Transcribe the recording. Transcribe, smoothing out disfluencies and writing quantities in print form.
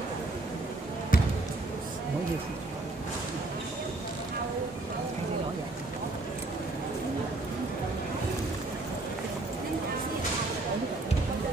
唔好意思。